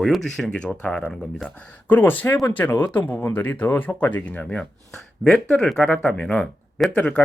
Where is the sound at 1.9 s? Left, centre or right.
Left.